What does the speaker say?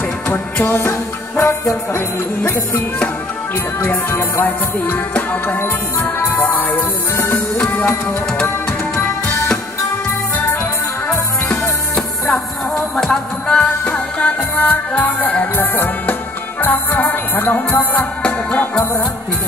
เป็นคนจนรถยนต์ก็ไม่มีจะขี่มีแต่เพียงเพียงไว้จะดีจะเอาไปให้ขี่ก็อายเรือคน รักน้องมาตั้งนานไทยหน้าตั้งงานกลางแดดและฝน รักน้องถ้าน้องน้องรักแต่เพราะความรักที่